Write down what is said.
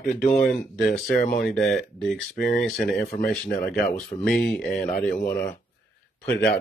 After doing the ceremony, that the experience and the information that I got was for me, and I didn't want to put it out.